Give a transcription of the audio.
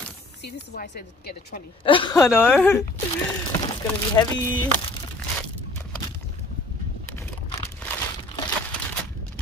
See, this is why I said get the trolley. I know. It's gonna be heavy.